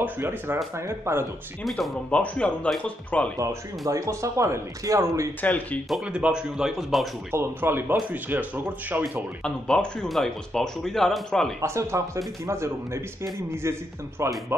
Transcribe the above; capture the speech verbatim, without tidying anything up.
ბავშვი არის რაღაცნაირად პარადოქსი. იმიტომ რომ ბავშვი არ უნდა იყოს მთვრალი, ბავშვი უნდა იყოს საყვარელი, მხიარული, ცელქი, მოკლედ ბავშვი უნდა იყოს ბავშვური, ხოლო მთვრალი ბავშვი ჟღერს როგორც შავი თოვლი. ანუ ბავშვი უნდა იყოს ბავშვური და არა მთვრალი. ასე ვთანხმდებით იმაზე, რომ ნებისმიერი მიზეზით მთვრალი.